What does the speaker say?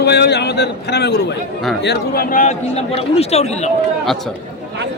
ভাই, ওই আমাদের ফার্মের গরু ভাই। হ্যাঁ। এর গরু আমরা কিনলাম পরে 19টা করে কিনলাম। আচ্ছা।